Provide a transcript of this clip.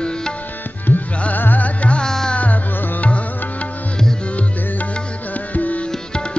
राजा।